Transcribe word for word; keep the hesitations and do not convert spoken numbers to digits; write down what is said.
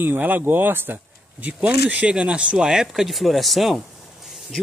Ela gosta de quando chega na sua época de floração, de